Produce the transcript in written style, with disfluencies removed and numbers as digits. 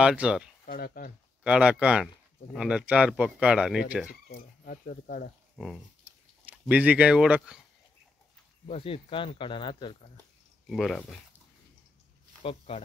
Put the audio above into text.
આચર. કાળા કાન. કાળા કાન અને ચાર પગ કાળા નીચે. આચર કાળા. બીજી કઈ ઓળખ? બસ એ જ, કાન કાળા ને આચર કાળા. બરાબર. પગ કાળા.